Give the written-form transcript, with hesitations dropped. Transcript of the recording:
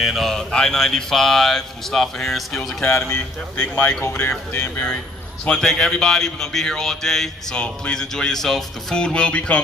And I-95, Mustafa Harris Skills Academy, Big Mike over there from Danbury. Just want to thank everybody. We're going to be here all day, so please enjoy yourself. The food will be coming.